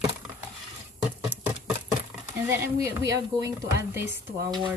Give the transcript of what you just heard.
And then we are going to add this to our